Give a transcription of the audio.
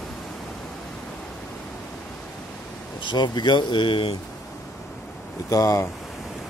עכשיו בגלל את.